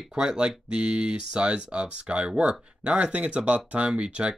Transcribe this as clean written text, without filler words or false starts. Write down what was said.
Quite like the size of Skywarp. Now I think it's about time we check